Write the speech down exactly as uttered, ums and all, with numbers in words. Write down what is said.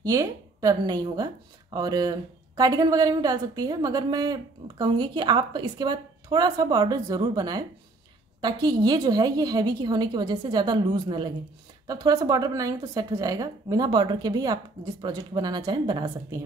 ये टर्न नहीं होगा। और कार्डिगन वगैरह भी डाल सकती है, मगर मैं कहूँगी कि आप इसके बाद थोड़ा सा बॉर्डर ज़रूर बनाएं ताकि ये जो है ये हैवी की होने की वजह से ज़्यादा लूज़ ना लगे। तब थोड़ा सा बॉर्डर बनाएंगे तो सेट हो जाएगा। बिना बॉर्डर के भी आप जिस प्रोजेक्ट को बनाना चाहें बना सकती हैं।